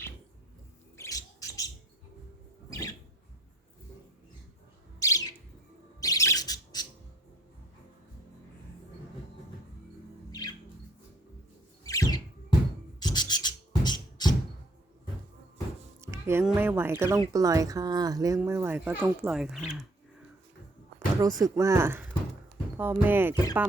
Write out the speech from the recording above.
เลี้ยงไม่ไหวก็ต้องปล่อยค่ะ เลี้ยงไม่ไหวก็ต้องปล่อยค่ะ เพราะรู้สึกว่า พ่อแม่จะปั้ม